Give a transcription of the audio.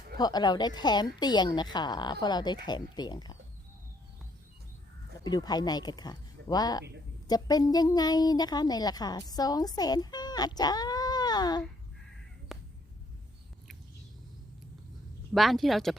เพราะเราได้แถมเตียงนะคะ เพราะเราได้แถมเตียงค่ะ เราไปดูภายในกันค่ะ ว่าจะเป็นยังไงนะคะในราคา250,000จ้า บ้านที่เราจะ